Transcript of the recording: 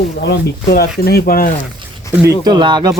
આપણે બીક તો લાગતી નહીં પણ. બીક તો લાગે.